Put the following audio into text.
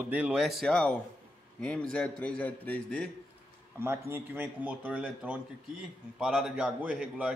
Modelo SA, ó, M0303D. A maquininha que vem com motor eletrônico aqui, um parada de agulha, regulagem.